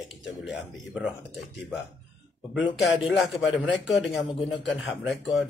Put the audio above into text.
Kita boleh ambil ibrah atau iktibar. Perpelukan adalah kepada mereka dengan menggunakan hak mereka.